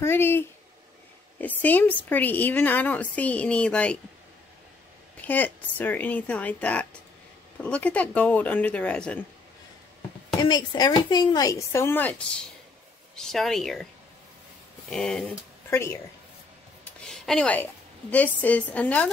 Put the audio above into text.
It seems pretty even. I don't see any like pits or anything like that. But look at that gold under the resin. It makes everything like so much shinier and prettier. Anyway, this is another